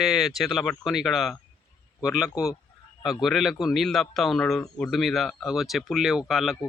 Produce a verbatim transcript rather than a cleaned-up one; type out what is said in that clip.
చేతిలో పట్టుకొని ఇక్కడ గొర్రెలకు ఆ గొర్రెలకు నీళ్ళు దాపుతా ఉన్నాడు ఒడ్డు మీద. అగో చెప్పులు లేవు కాళ్ళకు.